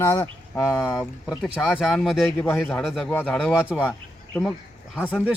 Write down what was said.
प्रत्येक शाळा शाळांमध्ये आहे की बा हे झाडं जगवा, झाडं वाचवा. तर मग हा संदेश.